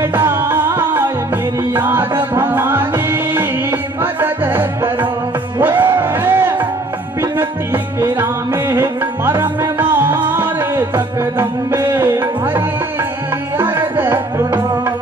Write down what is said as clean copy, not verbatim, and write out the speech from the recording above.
Di, मेरी याद भवानी मदद करो। बिनती के रामे बारंबार जगदम्बे। हरी अर्ज सुनो।